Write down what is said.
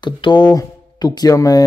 Като тук имаме